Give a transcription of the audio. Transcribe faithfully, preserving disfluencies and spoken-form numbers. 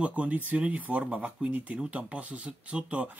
Condizione di forma va quindi tenuta un po' sotto.